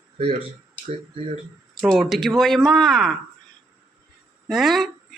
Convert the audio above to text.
റോട്ടിക്ക് പോയമ്മാ. ഏ?